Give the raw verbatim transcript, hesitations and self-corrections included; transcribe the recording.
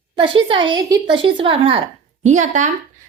तशीच आहे ही, तशीच वागणार ही. आता.